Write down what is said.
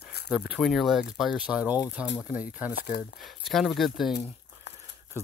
They're between your legs, by your side all the time, looking at you kind of scared. It's kind of a good thing because